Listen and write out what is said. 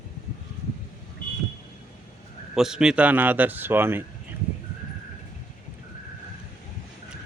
వస్మితానాథర్ స్వామి.